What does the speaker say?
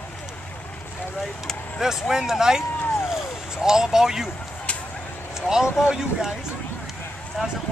All right. This win tonight, it's all about you. It's all about you guys. As it